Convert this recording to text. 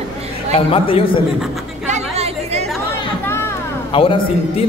Calmate, Jocelyn. Ahora sin ti.